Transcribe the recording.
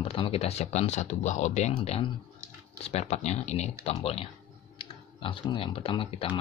Pertama kita siapkan satu buah obeng dan spare partnya, ini tombolnya. Langsung yang pertama kita